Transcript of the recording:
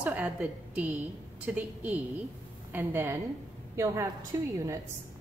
Also add the D to the E, and then you'll have 2 units.